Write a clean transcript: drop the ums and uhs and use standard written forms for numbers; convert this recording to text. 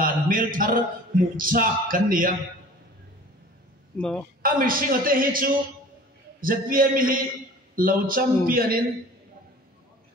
Hmel thar hmuh chak kan ni a. A mihringa te hi chu ZPM hi lo champion in.